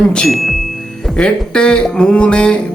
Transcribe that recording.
5 8 3.